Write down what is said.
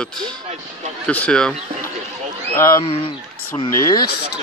Bisher? Zunächst.